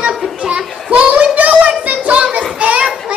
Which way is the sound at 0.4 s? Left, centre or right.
Right.